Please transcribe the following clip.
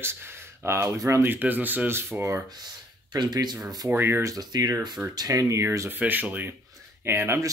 We've run these businesses for Prison Pizza for 4 years, the theater for 10 years officially, and I'm just